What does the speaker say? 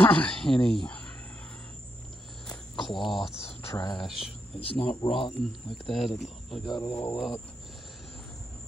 Any cloth, trash. It's not rotten like that. I got it all up.